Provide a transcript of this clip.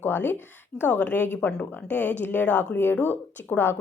ఇంకా ఒక రేగి పండు అంటే జిల్లేడు ఆకులు 7, చిక్కుడు ఆకులు.